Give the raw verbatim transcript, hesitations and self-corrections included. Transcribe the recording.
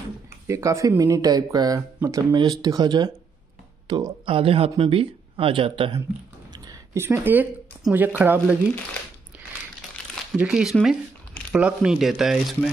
ये काफ़ी mini type का है, मतलब मेरे से देखा जाए तो आधे हाथ में भी आ जाता है। इसमें एक मुझे ख़राब लगी जो कि इसमें प्लग नहीं देता है इसमें।